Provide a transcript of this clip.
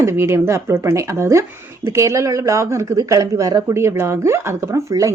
இந்த வீடியோ வந்து அப்லோட் பண்ணேன். அதாவது இந்த கேரளாவில் உள்ள விளாகும் இருக்குது, கிளம்பி வரக்கூடிய விளாகு, அதுக்கப்புறம் ஃபுல்லாக.